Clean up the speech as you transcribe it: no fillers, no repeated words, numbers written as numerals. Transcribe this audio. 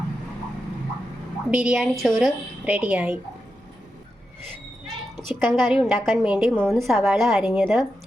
ബിരിയാണി ചോറ് റെഡിയായി. ചിക്കൻ കറി ഉണ്ടാക്കാൻ വേണ്ടി 3 സവാള അരിഞ്ഞത്.